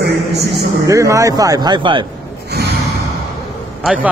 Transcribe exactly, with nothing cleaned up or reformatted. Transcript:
You see some of Give him a high five, high five. High five.